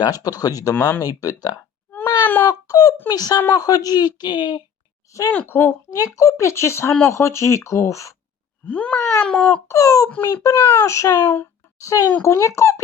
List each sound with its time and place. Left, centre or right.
0.0 s speech: left
0.8 s a child's voice: left
1.0 s speech: left
1.9 s a sound: left
2.5 s a sound: left
3.1 s speech: left
5.3 s speech: left
6.1 s a child's voice: left
8.6 s speech: centre
9.2 s baby cry: centre
9.6 s a child's voice: left
10.2 s a child's voice: left
11.8 s a child's voice: left